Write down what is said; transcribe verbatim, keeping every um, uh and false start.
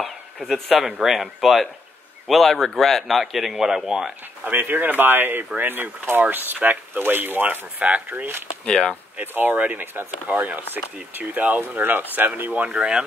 Because it's seven grand, but will I regret not getting what I want? I mean, if you're gonna buy a brand new car spec the way you want it from factory, yeah, it's already an expensive car, you know, sixty-two thousand or no, seventy-one grand.